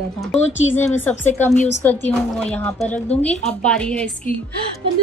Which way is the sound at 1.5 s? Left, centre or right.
Left.